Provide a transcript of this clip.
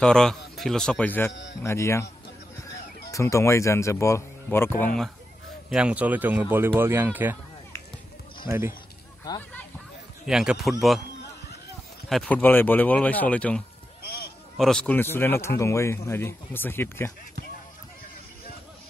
Toro field o sokpaijak naidi yang thung tongbai janja ball borok kwbangma yang choloi tongo volleyball yang khe naidi yang khe football hai football bai volleyball bai choloi tongo oro school ni student rok thung tongbai naidi bwswk hit khe.